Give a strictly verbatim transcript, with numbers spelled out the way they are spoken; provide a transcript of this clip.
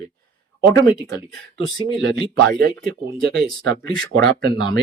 Automatically. তো similarly পাইরাইটকে কোন জায়গায় এস্টাবলিশ করা আপনার নামের।